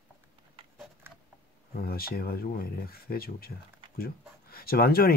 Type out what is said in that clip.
다시 해가지고 lnx의 제곱이잖아. 그죠? 이제 완전히.